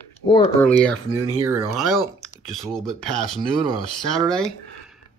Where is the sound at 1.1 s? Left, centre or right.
Right.